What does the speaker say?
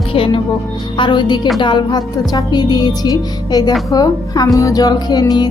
খেয়ে নেব। আর ওইদিকে ডাল ভাত তো চাপিয়ে দিয়েছি। এই দেখো আমিও জল খেয়ে নিয়েছি।